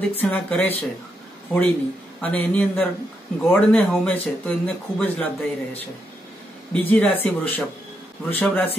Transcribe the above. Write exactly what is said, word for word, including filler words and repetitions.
પ્રદક્ષિણા કરે છે હોળીની અને એની અંદર ગોળને હોમે છે તો એમને ખૂબ જ લાભદાયી રહે છે. બીજી રાશિ વૃષભ. વૃષભ રાશિ.